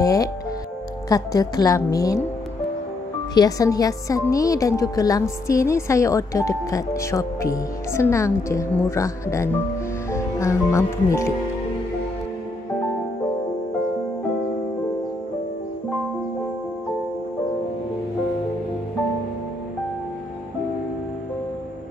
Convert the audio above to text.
Katil kelamin. Hiasan-hiasan ni dan juga langsir ni saya order dekat Shopee. Senang je, murah dan mampu milik.